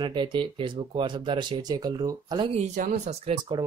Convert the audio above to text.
అయితే Facebook, WhatsApp ద్వారా share చేయగలరు. అలాగే ఈ ఛానల్ సబ్స్క్రైబ్ చేసుకోవడం.